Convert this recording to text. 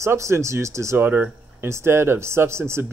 Substance use disorder instead of substance abuse.